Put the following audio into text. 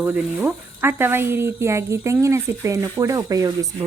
ನೀವು, ಅಥವಾ ಈ ರೀತಿಯಾಗಿ ತೆಂಗಿನ ಸಿಪ್ಪೆಯನ್ನು ಕೂಡ ಉಪಯೋಗಿಸಬಹುದು.